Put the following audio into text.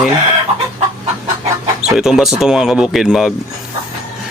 So itong batch na to, mga kabukid, mag